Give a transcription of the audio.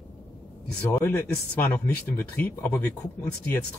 Die Säule ist zwar noch nicht in Betrieb, aber wir gucken uns die jetzt